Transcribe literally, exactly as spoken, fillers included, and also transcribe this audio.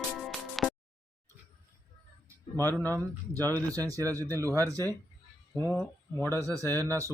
મારું નામ જાવેદ હુસૈન સિરાજુદ્દીન લુહાર છે. હું મોડાસા શહેરના.